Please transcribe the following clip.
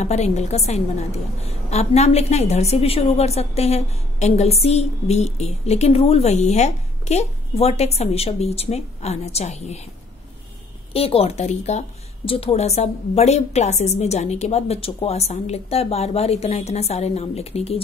पर एंगल का साइन बना दिया। आप नाम लिखना इधर से भी शुरू कर सकते हैं, एंगल CBA, लेकिन रूल वही है कि वर्टेक्स हमेशा बीच में आना चाहिए है। एक और तरीका जो थोड़ा सा बड़े क्लासेस में जाने के बाद बच्चों को आसान लगता है, बार बार इतना इतना सारे नाम लिखने की।